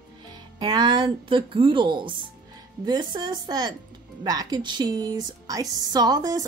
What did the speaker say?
And the Goodles. This is that mac and cheese. I saw this.